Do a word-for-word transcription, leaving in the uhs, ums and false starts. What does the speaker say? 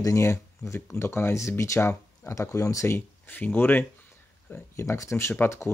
Jedynie dokonać zbicia atakującej figury. Jednak w tym przypadku